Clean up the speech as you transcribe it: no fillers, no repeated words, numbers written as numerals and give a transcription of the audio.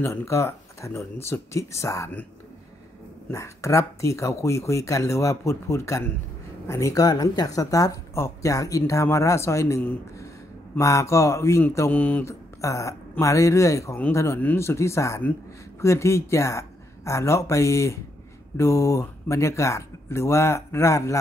นนก็ถนนสุทธิสาร นะครับที่เขาคุยกันหรือว่าพูดกัน อันนี้ก็หลังจากสตาร์ทออกจากอินทามระซอย1มาก็วิ่งตรง มาเรื่อยๆของถนนสุทธิสารเพื่อที่จะ เลาะไป ดูบรรยากาศหรือว่าราด